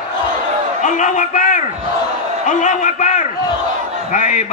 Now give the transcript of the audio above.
Allahu Akbar. Allahu Akbar.